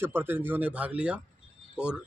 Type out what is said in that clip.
के प्रतिनिधियों ने भाग लिया और।